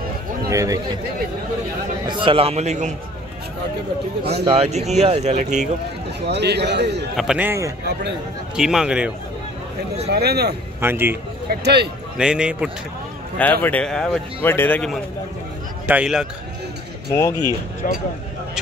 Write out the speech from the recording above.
ये देखिए। अस्सलाम वालेकुम उस्ताद जी, की हाल चाल है? ठीक हो? अपने हैं ये? अपने। की मांग रहे हो? सारे ना। हाँ जी। इकट्ठे ही? नहीं, पुट्ठे। ए ਵੱਡੇ ਦਾ ਕੀ ਮੰਗ? 2.5 ਲੱਖ। ਮੂੰਹ ਕੀ ਹੈ?